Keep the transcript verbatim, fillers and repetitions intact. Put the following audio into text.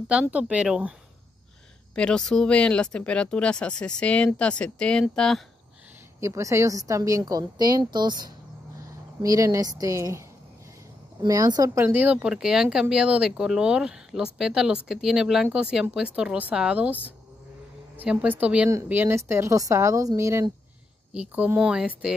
Tanto, pero, pero suben las temperaturas a sesenta, setenta y pues ellos están bien contentos. Miren, este, me han sorprendido porque han cambiado de color los pétalos que tiene blancos y han puesto rosados. Se han puesto bien, bien, este, rosados, miren. Y cómo, este,